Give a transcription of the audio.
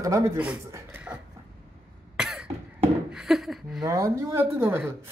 舐めてるこいつ。何をやってんだお前それ。